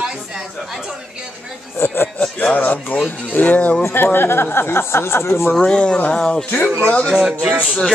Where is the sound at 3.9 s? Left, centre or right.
Left.